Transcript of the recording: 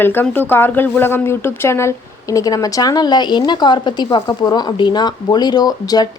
Welcome to கார்கள் உலகம் YouTube channel. இன்றைக்கி நம்ம சேனலில் என்ன கார் பற்றி பார்க்க போகிறோம் அப்படின்னா, பொலிரோ ஜெட்.